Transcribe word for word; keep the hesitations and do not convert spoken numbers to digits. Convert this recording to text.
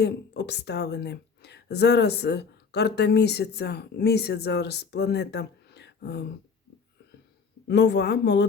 Обставини. Зараз е, карта місяця, місяць зараз планета е, нова, молода.